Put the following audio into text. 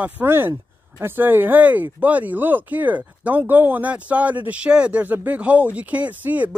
My friend and say, hey, buddy, look here. Don't go on that side of the shed. There's a big hole. You can't see it, but